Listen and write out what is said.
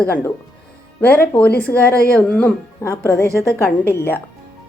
കണ്ടു. വേറെ പോലീസുകാരെ ഒന്നും ആ പ്രദേശത്ത് കണ്ടില്ല.